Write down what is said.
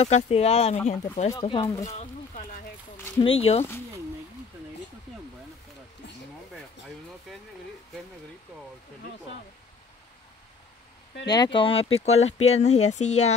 Castigada, mi gente, por estos hombres. Nunca las he comido. Ni yo. Sí, en negrito, negrito sí es bueno, pero así. No, hombre, hay uno que es negrito, el chelito. Mira cómo me picó las piernas y así ya.